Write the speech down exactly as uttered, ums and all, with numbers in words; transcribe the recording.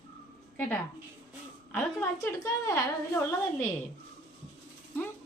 കേട്ടാ? അതൊക്കെ വലിച്ചെടുക്കാതെ, അത് അതിലുള്ളതല്ലേ? ഉം?